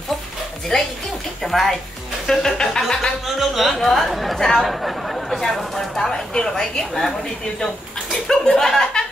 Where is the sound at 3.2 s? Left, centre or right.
Centre.